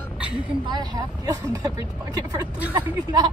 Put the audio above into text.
You can buy a half-gallon beverage bucket for $3.99.